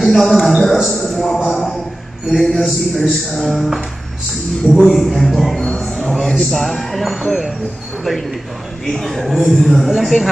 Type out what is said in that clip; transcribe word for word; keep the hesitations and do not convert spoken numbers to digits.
Now naman, pero sa mga bagong millennial singers, uh, si Bugoy, yan po. Uh, Di ba? Alam ko eh. Bugoy din. Alam ko yung.